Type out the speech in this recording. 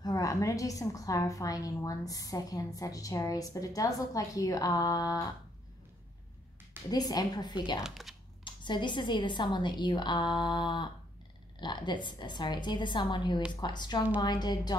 All right, I'm going to do some clarifying in 1 second, Sagittarius, but it does look like you are this Emperor figure. So this is either someone that you are, it's either someone who is quite strong-minded,